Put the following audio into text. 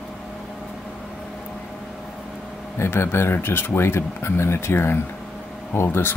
Maybe I better just wait a minute here and hold this